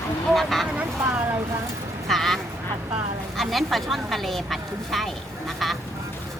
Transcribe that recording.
อันนี้นะคะ อันนั้นปลาอะไรคะ ค่ะ ผัดปลาอะไร อันนั้นปลาช่อนทะเลผัดขึ้นช่ายนะคะ